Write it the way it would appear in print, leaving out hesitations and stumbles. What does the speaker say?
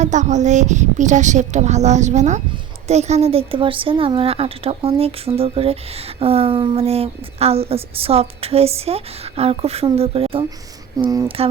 তাহলে পিঠার শেপটা ভালো আসবে না। তো এখানে দেখতে পাচ্ছেন আমার আটাটা অনেক সুন্দর করে মানে সফট হয়েছে আর খুব সুন্দর করে একদম।